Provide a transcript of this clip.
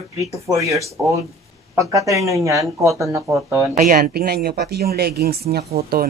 3 to 4 years old. Pagka-terno niyan, cotton na cotton. Ayan, tingnan nyo, pati yung leggings niya cotton.